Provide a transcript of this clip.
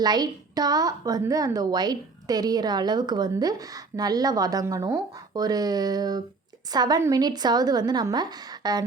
லைட்டாக வந்து அந்த ஒயிட் தெரிகிற அளவுக்கு வந்து நல்லா வதங்கணும். ஒரு 7 மினிட்ஸாவது வந்து நம்ம.